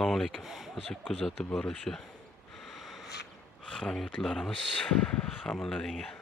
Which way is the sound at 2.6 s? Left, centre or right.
Centre.